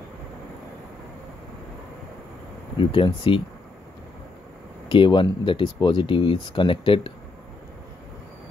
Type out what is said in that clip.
You can see K1, that is positive, is connected.